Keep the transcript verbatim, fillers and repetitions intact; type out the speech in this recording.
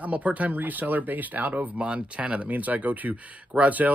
I'm a part-time reseller based out of Montana. That means I go to garage sales.